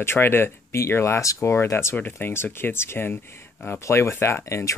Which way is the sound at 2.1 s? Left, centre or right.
Left.